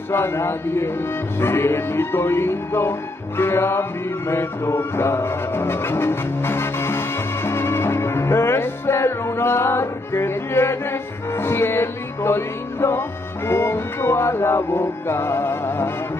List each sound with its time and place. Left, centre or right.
0.1 s speech: left
4.3 s music: left
13.5 s speech: left